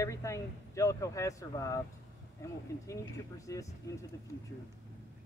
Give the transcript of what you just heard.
Everything Jellico has survived and will continue to persist into the future.